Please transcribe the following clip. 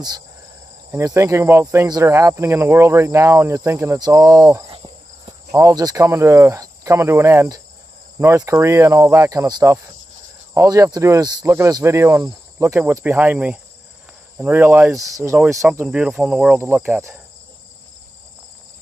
And you're thinking about things that are happening in the world right now, and you're thinking it's all just coming to an end, North Korea and all that kind of stuff. All you have to do is look at this video and look at what's behind me and realize there's always something beautiful in the world to look at.